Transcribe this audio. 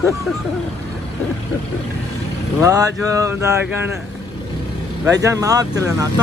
واہ جو ہوندا کن۔ بھائی جان، میں آپ چلینا۔